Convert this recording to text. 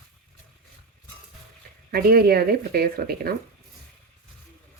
അടി കരിയാതെ പ്രത്യേകം ശ്രദ്ധിക്കണം.